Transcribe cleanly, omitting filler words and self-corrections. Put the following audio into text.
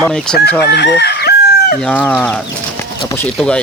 May exam sa linggo. Yan. Tapos ito, guys.